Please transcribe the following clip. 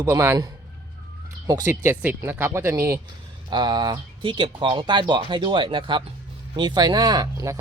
ประมาณ 60-70 นะครับ ก็จะมี ที่เก็บของใต้เบาะให้ด้วยนะครับ มีไฟหน้านะ